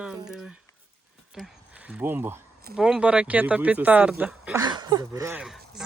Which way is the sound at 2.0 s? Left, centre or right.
Right.